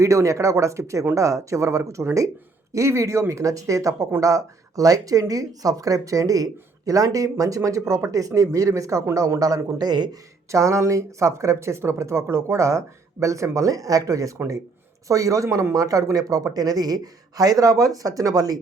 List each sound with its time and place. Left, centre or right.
0.0 s speech: right
10.5 s speech: right